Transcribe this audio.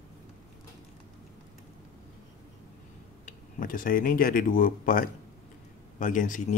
Macam saya ni dia ada dua part. Bahagian sini.